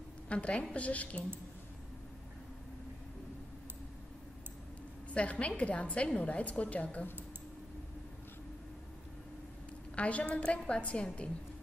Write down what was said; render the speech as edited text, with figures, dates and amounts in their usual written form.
Ընտրենք բժշկին։ Սեղմենք «Գրանցել նոր այց» կոճակը։ Այժմ ընտրենք պացիենտին։